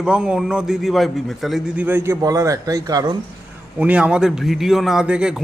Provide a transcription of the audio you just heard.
এবং অন্য দিদিভাই, মিতালি দিদিভাইকে বলার একটাই কারণ, উনি আমাদের ভিডিও না দেখে।